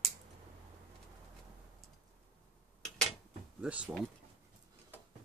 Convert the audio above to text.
This one.